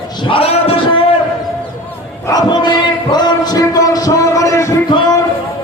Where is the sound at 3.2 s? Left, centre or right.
Left.